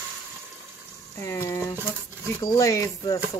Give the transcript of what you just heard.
And let's deglaze this a